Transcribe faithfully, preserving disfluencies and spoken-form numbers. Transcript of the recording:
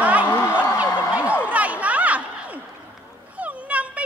หัวคิวกันไปเท่าไหร่ล่ะ คงนำไป